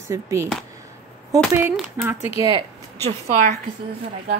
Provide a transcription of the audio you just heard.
B. Hoping not to get Jafar, because this is what I got.